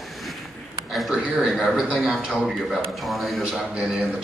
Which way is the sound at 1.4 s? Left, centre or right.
Centre.